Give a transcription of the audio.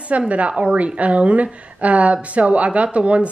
Some that I already own. So I got the ones